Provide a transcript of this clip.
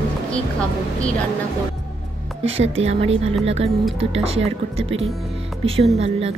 কি খাবো, কি রান্না করবো। এর সাথে আমার এই ভালো লাগার মুহূর্তটা শেয়ার করতে পেরে ভীষণ ভালো লাগছে।